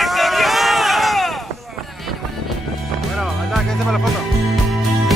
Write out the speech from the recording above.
Bueno, ahí está, quédense para la foto.